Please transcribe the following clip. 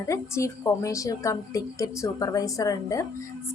Chief Commercial cum Ticket Supervisor ഉണ്ട്.